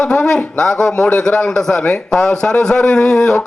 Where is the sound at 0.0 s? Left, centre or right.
Centre.